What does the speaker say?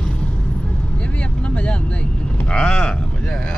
ایہہ وی اپنا مزہ آندا اک۔ ہاں، مزہ ہے۔